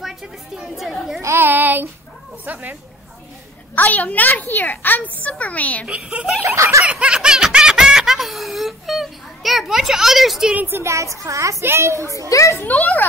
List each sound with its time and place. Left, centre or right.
0.0 s a sound: centre
0.7 s speech: centre
1.2 s child singing: right
2.4 s speech: right
3.7 s a woman's voice: left
5.9 s speech: centre
6.4 s a woman's voice: right
6.9 s laughter: centre
10.7 s a woman's voice: right
11.6 s a child's voice: right
12.3 s a child's voice: left
12.6 s a woman's voice: left